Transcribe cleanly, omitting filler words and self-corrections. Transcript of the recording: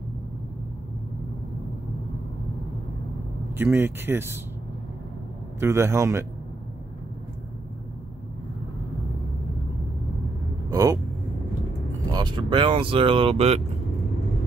Give me a kiss through the helmet. Oh, lost her balance there a little bit.